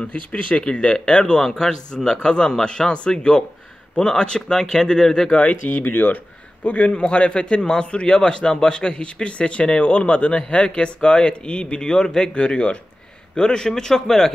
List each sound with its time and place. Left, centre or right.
0.1 s speech: left
0.7 s a man's voice: left
5.3 s speech: left
5.8 s speech: left
6.6 s a man's voice: left; by 14.3 s centre